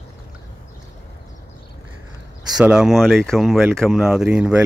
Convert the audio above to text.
السلام علیکم، welcome Nazreen.